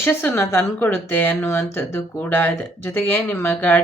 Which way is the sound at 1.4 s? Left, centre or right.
Left.